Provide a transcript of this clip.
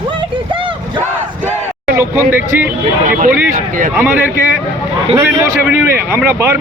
লক্ষণ দেখছি যে পুলিশ আমাদেরকে ভূপেন বোস এভিনিউয়ে আমরা বার।